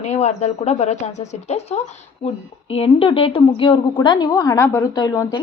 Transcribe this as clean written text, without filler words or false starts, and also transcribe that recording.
ವಾರದಲ್ಲಿ ಕೂಡ ಬರೋ ಚಾನ್ಸಸ್ ಇರುತ್ತೆ. So end date ಮುಗಿಯೋವರೆಗೂ ಕೂಡ ನೀವು ಹಣ ಬರುತ್ತೋ ಇಲ್ವೋ ಅಂತೇಳಿ.